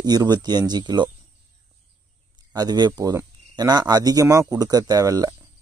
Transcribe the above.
25 kilo அதுவே போதும். ஏன்னா அதிகமாக கொடுக்க தேவையில்ல.